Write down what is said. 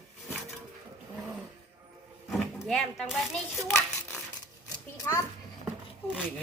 แย่มตั้งแบบนี้ชัวร์ พี่ครับ นี่